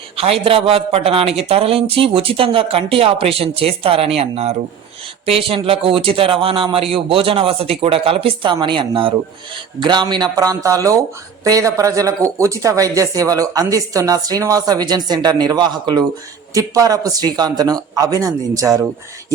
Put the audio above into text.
హైదరాబాద్ పట్టణానికి తరలించి ఉచితంగా కంటి ఆపరేషన్ చేస్తారని అన్నారు. పేషెంట్లకు ఉచిత రవాణా మరియు భోజన వసతి కూడా కల్పిస్తామని అన్నారు. గ్రామీణ ప్రాంతాల్లో పేద ప్రజలకు ఉచిత వైద్య సేవలు అందిస్తున్న శ్రీనివాస విజన్ సెంటర్ నిర్వాహకులు తిప్పారపు శ్రీకాంత్ను అభినందించారు.